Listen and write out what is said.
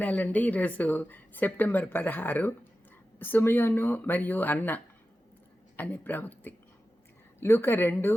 వందనాలండి. ఈరోజు సెప్టెంబర్ 16, సుమెయోను మరియు అన్న అనే ప్రవక్తి. లూకా 2.